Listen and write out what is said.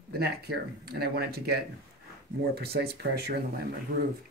the neck here, and I wanted to get more precise pressure in the laminar groove.